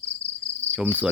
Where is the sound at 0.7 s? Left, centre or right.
Centre.